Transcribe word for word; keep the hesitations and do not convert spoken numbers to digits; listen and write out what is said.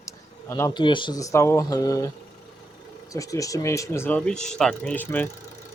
A nam tu jeszcze zostało, y, coś tu jeszcze mieliśmy zrobić? Tak, mieliśmy.